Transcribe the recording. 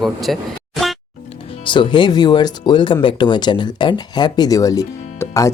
করছে। So hey viewers, welcome back to my channel and happy Diwali. তো আজ